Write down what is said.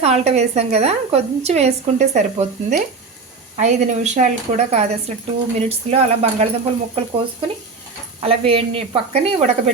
Salt వేసాం కదా, కొంచెం వేసుకుంటే సరిపోతుంది. 5 నిమిషాలు కూడా కాదు, అసలు 2 మినిట్స్లో అలా బంగాళదుంపలు ముక్కలు కోసుకుని అలా వేడి పక్కనే.